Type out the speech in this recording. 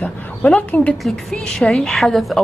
ولكن قلت لك في شيء حدث.